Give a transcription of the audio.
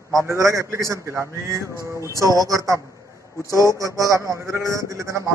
मामलेदाराक application केलें, आमी उत्सव हो करता म्हणून. उत्सव करपाक आमी मामलेदारा कडेन दिले तेन्ना.